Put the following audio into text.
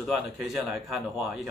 段的 K 线来看的话，一条。